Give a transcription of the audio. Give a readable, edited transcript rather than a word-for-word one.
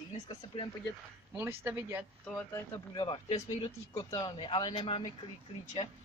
Dneska se budeme podívat, mohli jste vidět, tohle je ta budova. Chtěli jsme jít do té kotelny, ale nemáme klíče.